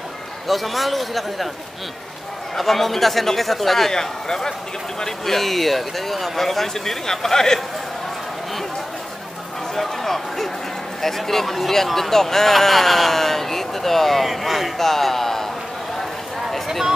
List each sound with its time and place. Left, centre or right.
0.5 s a man's voice: centre
2.5 s a man's voice: centre
3.9 s speech: centre
9.8 s speech: centre